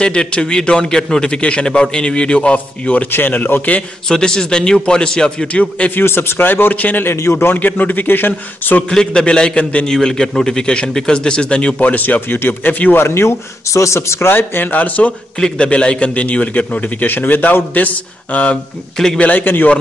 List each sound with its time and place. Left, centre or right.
0.0 s a man's voice: centre
3.1 s speech: left
4.1 s a man's voice: centre
5.9 s speech: left
7.2 s a man's voice: left
7.5 s a man's voice: left
8.8 s a man's voice: centre
11.9 s a man's voice: left
12.4 s speech: left
12.9 s speech: left
14.3 s a man's voice: left
15.3 s a man's voice: centre; by 17.6 s left
18.3 s a man's voice: left
19.4 s speech: left